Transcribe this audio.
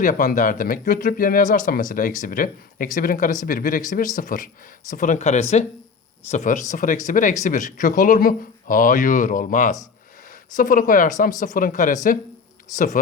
Yapan değer demek. Götürüp yerine yazarsam mesela eksi 1'i. Eksi 1'in karesi 1. 1 eksi 1 0. 0'ın karesi 0. 0 eksi 1 eksi 1. Kök olur mu? Hayır, olmaz. 0'ı koyarsam 0'ın karesi 0.